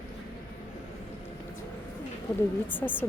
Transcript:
Подивіться собі.